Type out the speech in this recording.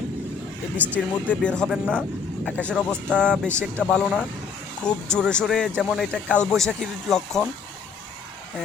এই বৃষ্টির মধ্যে বের হবেন না। আকাশের অবস্থা বেশি একটা ভালো না, খুব জোরে সোরে, যেমন এটা কালবৈশাখীর লক্ষণ।